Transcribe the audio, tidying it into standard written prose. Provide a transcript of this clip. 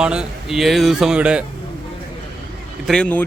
ആണ് ഈ 7 ദിവസം ഇവിടെ ഇത്രയും.